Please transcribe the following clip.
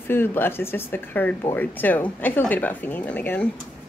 Food left, it's just the cardboard, so I feel good about feeding them again.